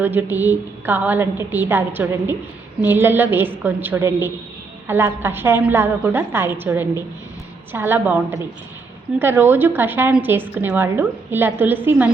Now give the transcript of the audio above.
రోజు టీ కావాలంటే టీ తాగి చూడండి, నీళ్ళల్లో వేసుకొని చూడండి, అలా కషాయంలాగా కూడా తాగి చూడండి, చాలా బాగుంటుంది. ఇంకా రోజు కషాయం చేసుకునే వాళ్ళు ఇలా తులసి.